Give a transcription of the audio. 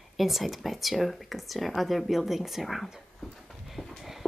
Inside patio, because there are other buildings around.